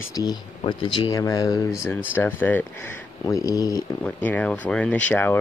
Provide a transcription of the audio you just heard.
With the GMOs and stuff that we eat, you know, if we're in the shower.